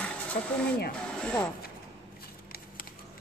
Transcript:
Как у меня. Да.